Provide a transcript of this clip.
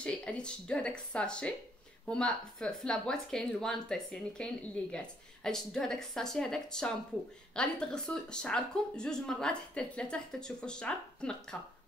غادي تشدوا هذاك ال sachet، هما في la boîte كاين الوانطيس، يعني كاين الليغات. غادي تشدوا هذاك ال sachet هذاك شامبو، غادي تغسلوا شعركم جوج مرات حتى ثلاثة حتى تشوفوا الشعر تنقى.